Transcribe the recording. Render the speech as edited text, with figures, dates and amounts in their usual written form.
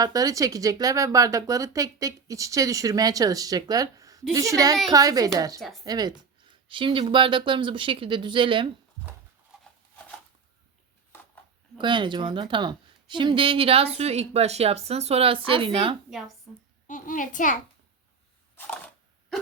Kartları çekecekler ve bardakları tek tek iç içe düşürmeye çalışacaklar. Düşüren iç içe kaybeder. sokacağız. Evet. Şimdi bu bardaklarımızı bu şekilde düzelim. Koy anneciğim ondan. Tamam. Şimdi Hira su ilk baş yapsın. Sonra Asya Lina. Yapsın. Yeter.